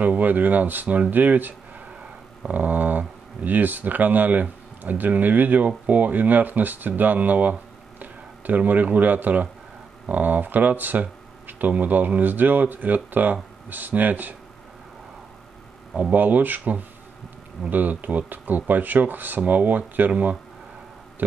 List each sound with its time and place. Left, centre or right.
0.0 s speech: right
16.1 s speech: right